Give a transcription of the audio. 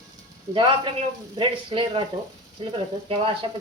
जेव्हा आपल्याकडे ब्रेड शिल्लक राहतो तेव्हा अशा.